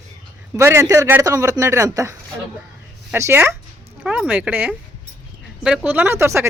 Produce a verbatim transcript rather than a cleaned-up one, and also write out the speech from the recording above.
ಬರ್ರಿ ಅಂತಿದ್ರೆ ಗಾಡಿ ತೊಗೊಂಬರ್ತ ನೋಡ್ರಿ ಅಂತ. ಹರ್ಷಿಯಾ, ಹೊಳಮ್ಮ ಈ ಕಡೆ ಬರೀ ಕೂದ್ಲನ ತೋರ್ಸಾಕ.